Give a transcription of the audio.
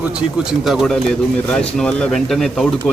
చీకు చింత కూడా లేదు. మీరు రాసిన వల్ల వెంటనే తౌడు.